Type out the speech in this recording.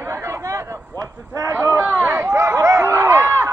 Watch the tag up.